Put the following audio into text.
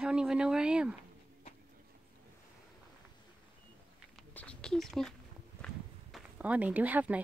I don't even know where I am. Excuse me. Oh, they do have nice.